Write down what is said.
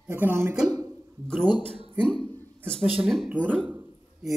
Economical growth in especially in rural.